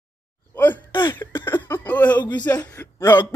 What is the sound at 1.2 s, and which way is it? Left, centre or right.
Cough, left.